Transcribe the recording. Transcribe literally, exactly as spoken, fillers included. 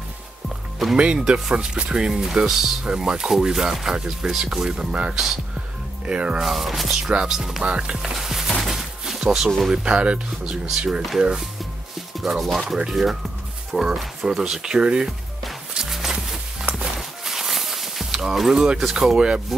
The main difference between this and my Kobe backpack is basically the Max Air um, straps in the back. It's also really padded, as you can see right there. Got a lock right here for further security. I uh, really like this colorway. I